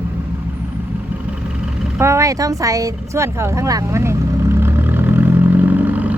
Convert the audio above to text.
พอไว้ท้องใสส่วนเขาทั้งหลังมันนี่